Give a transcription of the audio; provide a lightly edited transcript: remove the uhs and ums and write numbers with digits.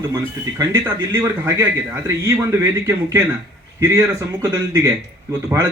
ಮನಸ್ಥಿತಿ ಖಂಡಿತ ಅದು ಇಲ್ಲಿವರೆಗೆ ಹಾಗೆ ಆಗಿದೆ. ಆದ್ರೆ ಈ ಒಂದು ವೇದಿಕೆ ಮುಖೇನ ಹಿರಿಯರ ಸಮ್ಮುಖದೊಂದಿಗೆ ಇವತ್ತು ಬಹಳ.